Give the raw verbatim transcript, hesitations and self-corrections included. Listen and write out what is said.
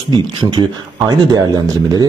Değil. Çünkü aynı değerlendirmeleri